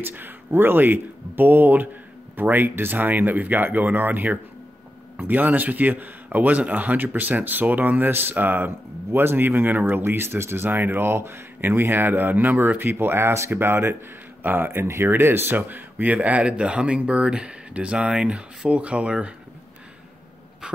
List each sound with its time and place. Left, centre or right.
0.0 s a man's voice: right
13.0 s speech: right
14.4 s speech: right
16.4 s speech: right